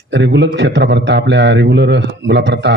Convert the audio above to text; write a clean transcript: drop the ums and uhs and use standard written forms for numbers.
Regular क्षेत्राकरता, आपल्या regular मुलाकरता.